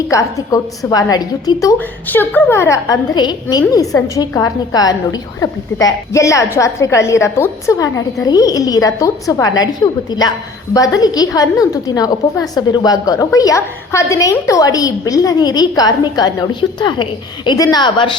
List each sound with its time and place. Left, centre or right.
0.1 s a woman's voice: centre